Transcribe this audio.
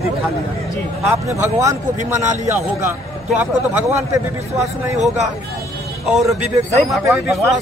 दिखा लिया। आपने भगवान को भी मना लिया होगा, तो आपको तो भगवान पे भी विश्वास नहीं होगा और विवेक शर्मा पे भी विश्वास।